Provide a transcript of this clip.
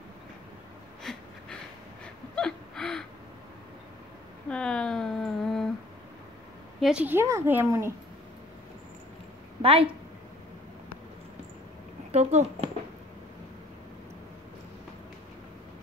यो चाहिँ के भएको यहाँ मुनि? भाइ कोको।